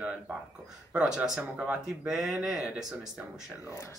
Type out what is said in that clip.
Del parco. Però ce la siamo cavati bene e adesso ne stiamo uscendo.